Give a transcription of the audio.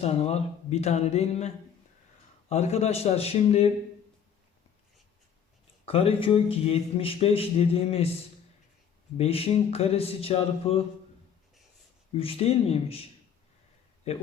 Tane var? Bir tane değil mi? Arkadaşlar şimdi karekök 75 dediğimiz 5'in karesi çarpı 3 değil miymiş?